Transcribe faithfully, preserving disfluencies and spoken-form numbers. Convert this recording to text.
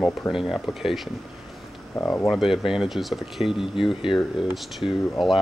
Printing application. Uh, one of the advantages of a K D U here is to allow